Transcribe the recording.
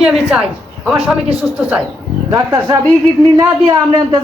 আমি চাই, আমার স্বামীকে সুস্থ চাই। ডাক্তার সাহেব, এই কিডনি না দিয়ে আপনি।